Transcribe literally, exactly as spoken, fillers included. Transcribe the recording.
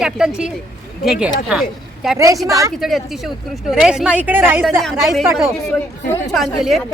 कॅप्टनची घे घे हा. कॅप्टनची डाळ खिचडी अतिशय उत्कृष्ट होती. आणि रेश्मा, इकडे राईस- कॅप्टनने आमच्या राईस पाठव. व्हेजवाल्यांची सोय खूप छान केली आहे.